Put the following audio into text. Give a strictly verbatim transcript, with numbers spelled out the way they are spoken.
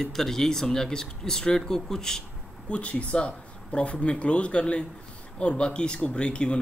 बेहतर यही समझा कि इस ट्रेड को कुछ कुछ हिस्सा प्रॉफिट में क्लोज़ कर लें और बाकी इसको ब्रेक इवन।